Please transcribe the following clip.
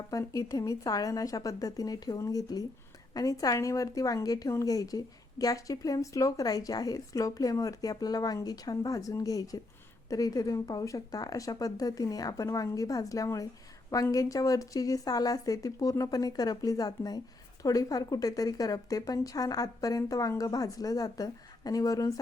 पण इथे मी चाळण अशा पद्धतीने ठेवून घेतली आणि चाळणीवरती वांगे ठेवून घ्यायचे. गॅसची फ्लेम स्लो करायची आहे. स्लो फ्लेमवरती आपल्याला वांगी छान भाजून घ्यायचे. तर इथे तुम्ही पाहू शकता, अशा पद्धतीने आपण वांगी भाजल्यामुळे वांग्यांच्या वरची जी साल असते ती पूर्णपणे करपली जात नाही, थोडीफार कुठेतरी करपते, पण छान आतपर्यंत वांगं भाजलं जातं आणि वरून.